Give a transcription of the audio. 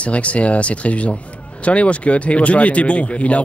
C'est vrai que c'est très usant. Johnny était bon, il a